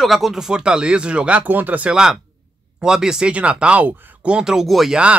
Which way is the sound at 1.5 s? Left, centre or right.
Right.